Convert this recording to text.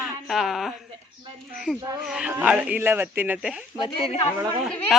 ಹಾಂ, ಇಲ್ಲ, ಬರ್ತೀನತ್ತೆ, ಬರ್ತೀನಿ.